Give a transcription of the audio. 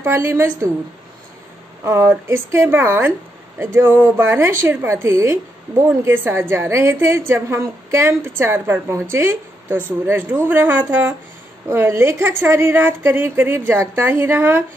नेपाली मजदूर। और इसके बाद जो 12 शेरपा थे वो उनके साथ जा रहे थे। जब हम कैंप 4 पर पहुंचे तो सूरज डूब रहा था। लेखक सारी रात करीब करीब जागता ही रहा।